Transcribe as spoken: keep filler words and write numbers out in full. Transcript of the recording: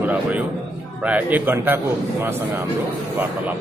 कुरा भयो। प्राय एक घन्टाको उहाँसँग हाम्रो वार्तालाप।